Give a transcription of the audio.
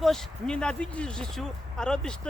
Czegoś nienawidzisz w życiu, a robisz to.